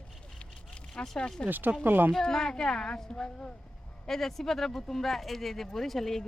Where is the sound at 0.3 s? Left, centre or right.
Left.